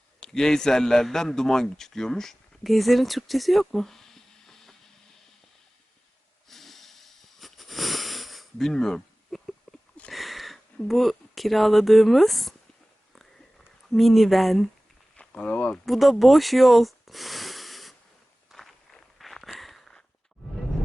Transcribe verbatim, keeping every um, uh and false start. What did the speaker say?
Geyserlerden duman çıkıyormuş. Geyser'in Türkçesi yok mu? Bilmiyorum. Bu kiraladığımız minivan. Karavan. Bu da boş yol.